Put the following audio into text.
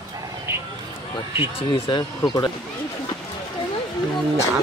কি জিনিস है, ক্রোকোডাইল।